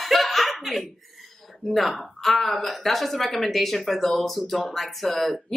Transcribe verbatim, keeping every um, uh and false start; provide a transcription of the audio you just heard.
I agree. No, um, that's just a recommendation for those who don't like to, you